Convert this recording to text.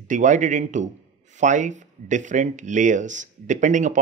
divided into 5 different layers depending upon